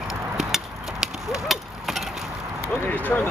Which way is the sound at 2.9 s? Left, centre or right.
Left.